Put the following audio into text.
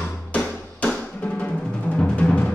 (no speech)